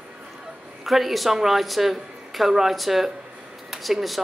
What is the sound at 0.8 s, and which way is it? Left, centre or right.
A woman's voice, centre.